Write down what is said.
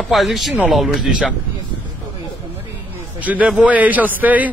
Zic, cine o luat lujdișa? Și de voie aici stai?